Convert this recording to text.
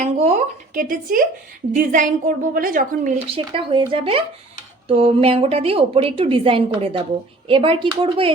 Mango কেটেছি, design করব বলে, যখন মিল্কশেকটা হয়ে যাবে তো ম্যাঙ্গোটা দিয়ে ওপরে একটু ডিজাইন করে দেবো। এবার কি করব,